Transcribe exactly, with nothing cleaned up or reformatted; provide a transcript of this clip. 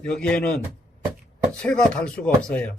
여기에는 쇠가 달 수가 없어요.